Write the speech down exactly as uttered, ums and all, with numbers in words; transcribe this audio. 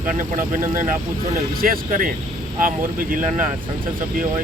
સરકારને પણ અભિનંદન આપું છું અને વિશેષ કરી આ મોરબી જિલ્લાના સંસદ સભ્ય હોય.